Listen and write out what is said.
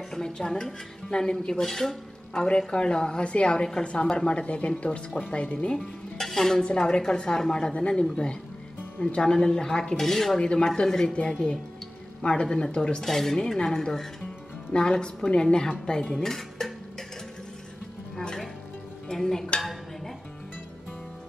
To my channel. ನಾನು ನಿಮ್ಗೆ ಇವತ್ತು ಅವರೆಕಾಳು, ಹಸಿ ಅವರೆಕಾಳು ಸಾಂಬಾರು ಮಾಡೋದು ಹೇಗೆ ಅಂತ ತೋರಿಸ್ಕೊಡ್ತಾ ಇದ್ದೀನಿ. ನಾನು ಒಂದ್ಸಲ ಅವರೆಕಾಳು ಸಾರು ಮಾಡೋದನ್ನು ನಿಮಗೆ ನನ್ನ ಚಾನಲಲ್ಲಿ ಹಾಕಿದ್ದೀನಿ. ಇವಾಗ ಇದು ಮತ್ತೊಂದು ರೀತಿಯಾಗಿ ಮಾಡೋದನ್ನು ತೋರಿಸ್ತಾ ಇದ್ದೀನಿ. ನಾನೊಂದು 4 ಸ್ಪೂನ್ ಎಣ್ಣೆ ಹಾಕ್ತಾಯಿದ್ದೀನಿ. ಹಾಗೆ ಎಣ್ಣೆ ಕಾದ ಮೇಲೆ.